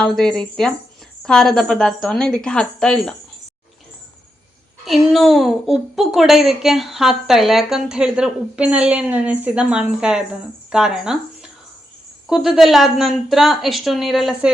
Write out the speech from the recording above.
ಯಾವುದೇ ರೀತಿಯ ಖಾರದ ಪದಾರ್ಥವನ್ನು ಇದಕ್ಕೆ ಹಾಕ್ತಾ ಇಲ್ಲ. ಇನ್ನು ಉಪ್ಪು ಕೂಡ ಇದಕ್ಕೆ ಹಾಕ್ತಾ ಇಲ್ಲ, ಯಾಕಂತ ಹೇಳಿದರೆ ಉಪ್ಪಿನಲ್ಲೇ ನೆನೆಸಿದ ಮಾವಿನಕಾಯಿ ಆದ ಕಾರಣ. ಕುದ್ದದೆಲ್ಲ ಆದ ನಂತರ ಎಷ್ಟು ನೀರೆಲ್ಲ.